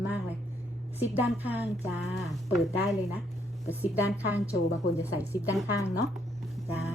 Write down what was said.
มากเลย ซิปด้านข้างจ้า เปิดได้เลยนะเปิดซิปด้านข้างโชว์บางคนจะใส่ซิปด้านข้างเนาะ จ้า